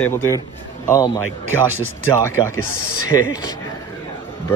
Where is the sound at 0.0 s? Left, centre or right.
Centre.